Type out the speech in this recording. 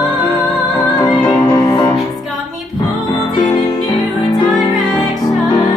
Has got me pulled in a new direction.